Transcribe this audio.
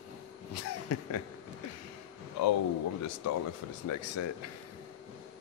Oh, I'm just stalling for this next set.